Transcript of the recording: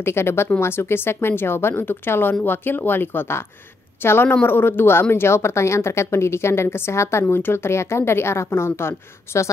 Ketika debat memasuki segmen jawaban untuk calon wakil wali kota. Calon nomor urut 2 menjawab pertanyaan terkait pendidikan dan kesehatan, muncul teriakan dari arah penonton. Suasana